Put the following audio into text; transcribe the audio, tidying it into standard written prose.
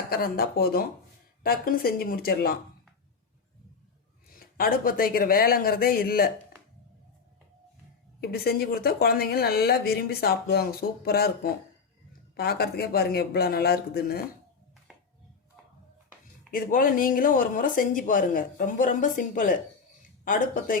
சர்க்கரை இருந்தால் போதும், டக்குன்னு செஞ்சு முடிச்சிடலாம். அடுப்பை வைக்கிற வேலைங்கிறதே இல்லை. இப்படி செஞ்சு கொடுத்தா குழந்தைங்க நல்லா விரும்பி சாப்பிடுவாங்க. சூப்பராக இருக்கும். பார்க்குறதுக்கே பாருங்கள் எவ்வளோ நல்லா இருக்குதுன்னு. இது போல் நீங்களும் ஒரு முறை செஞ்சு பாருங்கள். ரொம்ப ரொம்ப சிம்பிள். அடுப்பத்தை.